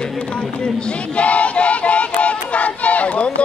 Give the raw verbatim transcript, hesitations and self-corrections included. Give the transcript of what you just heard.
はい、どんどん。